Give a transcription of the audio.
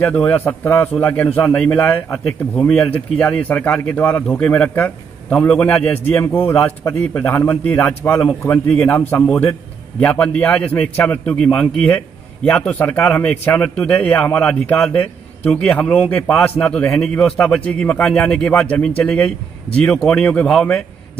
2017-16 के अनुसार नहीं मिला है। अतिरिक्त भूमि अर्जित की जा रही है सरकार के द्वारा धोखे में रखकर। तो हम लोगों ने आज एसडीएम को राष्ट्रपति, प्रधानमंत्री, राज्यपाल और मुख्यमंत्री के नाम संबोधित ज्ञापन दिया है, जिसमें इच्छा मृत्यु की मांग की है। या तो सरकार हमें इच्छा मृत्यु दे या हमारा अधिकार दे, क्योंकि हम लोगों के पास ना तो रहने की व्यवस्था बचेगी, मकान जाने के बाद जमीन चली गई जीरो कौड़ियों के भाव में।